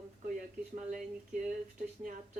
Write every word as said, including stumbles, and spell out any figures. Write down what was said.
Jakieś maleńkie, wcześniacze.